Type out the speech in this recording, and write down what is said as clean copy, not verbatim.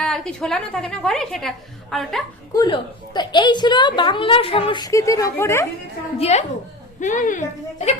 আর কি ঝোলানো থাকে না ঘরে সেটা, আর ওটা কুলো। তো এই ছিল বাংলা সংস্কৃতির ওপরে যে। এই যে।